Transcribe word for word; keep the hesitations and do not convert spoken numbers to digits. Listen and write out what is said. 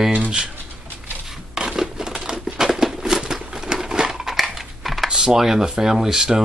Sly and the Family Stone.